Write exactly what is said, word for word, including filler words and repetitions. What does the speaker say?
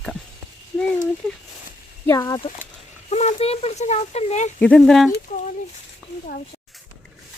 ദേ ഒരു യാത് അമ്മ, അതേ പിടിച്ച ചവിട്ടല്ലേ. ഇതെന്തിനാ? ഈ കോല് എനിക്ക് ആവശ്യം.